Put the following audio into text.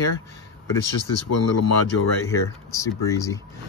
Here, but it's just this one little module right here. It's super easy.